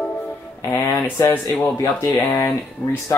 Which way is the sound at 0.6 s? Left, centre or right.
Left.